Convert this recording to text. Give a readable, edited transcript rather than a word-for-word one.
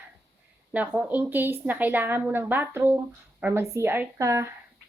Na kung in case na kailangan mo ng bathroom or mag-CR ka.